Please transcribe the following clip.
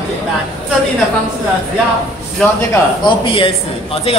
简单，设定的方式呢，只要使用这个 OBS 哦，这个。